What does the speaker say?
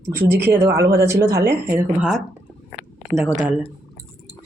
সুজি খেয়ে দেখো আলু ভাজা ছিল তাহলে, এই দেখো ভাত, দেখো তাহলে।